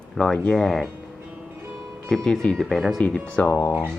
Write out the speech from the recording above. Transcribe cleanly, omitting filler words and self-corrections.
รอยแยก คลิปที่ 41 และ 42